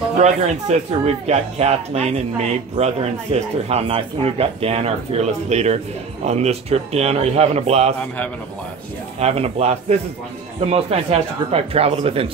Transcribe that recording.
Brother and sister, we've got Kathleen and me, brother and sister, how nice. And we've got Dan, our fearless leader, on this trip. Dan, are you having a blast? I'm having a blast. Yeah. Having a blast. This is the most fantastic group I've traveled with in